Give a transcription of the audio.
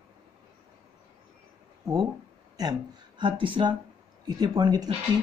OM. हा तिसरा इथे पॉईंट घेतला पी.